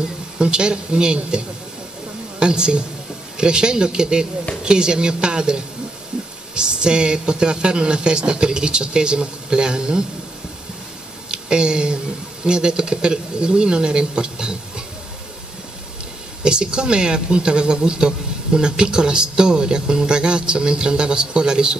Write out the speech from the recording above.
Non c'era niente. Anzi, crescendo chiesi a mio padre se poteva farmi una festa per il 18º compleanno e mi ha detto che per lui non era importante. E siccome appunto avevo avuto una piccola storia con un ragazzo mentre andavo a scuola alle